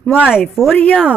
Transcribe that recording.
Y for yak.